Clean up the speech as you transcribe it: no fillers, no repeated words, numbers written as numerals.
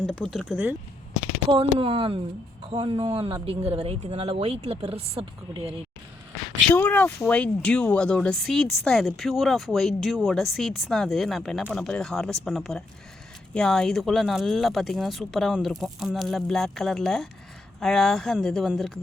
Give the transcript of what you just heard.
ரெண்டு பூத்துருக்குது. கோன்வான் அப்படிங்கிற வெரைட்டி. இதனால் ஒயிட்டில் பெருசாக பூக்கக்கூடிய variety. Pure of white dew அதோட சீட்ஸ் தான் இது. Pure of white டியூவோட seeds தான் அது. நான் இப்போ என்ன பண்ண போகிறேன், இதை ஹார்வெஸ்ட் பண்ண போகிறேன். இதுக்குள்ளே நல்லா பார்த்திங்கன்னா சூப்பராக வந்திருக்கும். நல்லா பிளாக் கலரில் அழகாக அந்த இது வந்திருக்குது.